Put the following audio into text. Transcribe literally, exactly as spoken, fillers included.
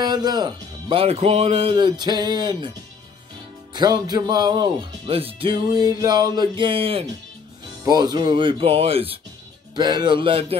About a quarter to ten. Come tomorrow, let's do it all again. Boys will be boys, better let them.